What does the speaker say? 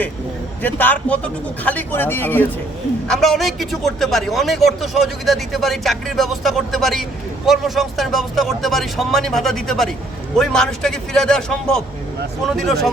যে তার কতটুকু খালি করে দিয়ে গিয়েছে। আমরা অনেক কিছু করতে পারি, অনেক অর্থ সহযোগিতা দিতে পারি, চাকরির ব্যবস্থা করতে পারি, কর্মসংস্থানের ব্যবস্থা করতে পারি, সম্মানী ভাতা দিতে পারি। ওই মানুষটাকে ফিরে দেওয়া সম্ভব? কোনোদিনও।